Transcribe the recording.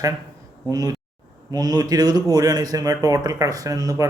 320 കോടിയാണ് ഈ സിനിമയുടെ ടോട്ടൽ കളക്ഷൻ എന്ന്.